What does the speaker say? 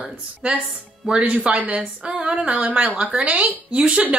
This, where did you find this? Oh, I don't know, in my locker, Nate? You should know.